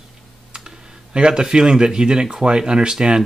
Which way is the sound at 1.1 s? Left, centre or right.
Right.